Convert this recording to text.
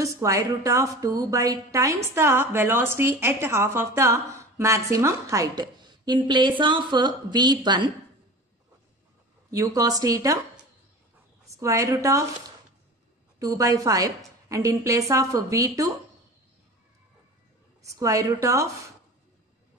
Square root of 2 by times the velocity at half of the maximum height. In place of V1, u cos theta, square root of 2 by 5, and in place of V2, square root of